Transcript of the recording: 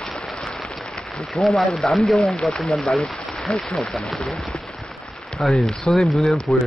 경험 안 하고 남 경험 같으면 말할 수는 없잖아요. 그죠? 아니, 선생님 눈에는 보여요.